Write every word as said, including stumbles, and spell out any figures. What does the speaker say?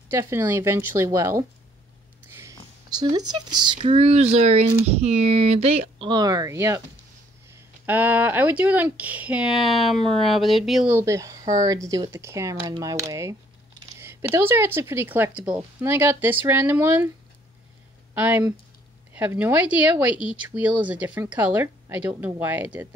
Definitely eventually will. So let's see if the screws are in here. They are, yep. Uh, I would do it on camera, but it would be a little bit hard to do with the camera in my way. But those are actually pretty collectible. And I got this random one. I'm have no idea why each wheel is a different color. I don't know why I did